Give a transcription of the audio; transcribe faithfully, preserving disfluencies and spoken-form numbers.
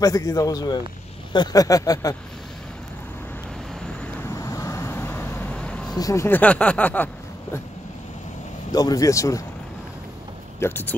Skarpetek nie założyłem. Dobry wieczór. Jak tu